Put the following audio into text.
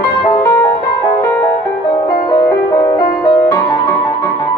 (no speech)